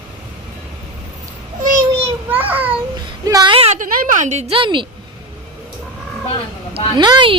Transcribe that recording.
नाही, आता नाही बांधित जा मी. नाही.